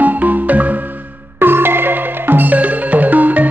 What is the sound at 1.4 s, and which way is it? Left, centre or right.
Music, right.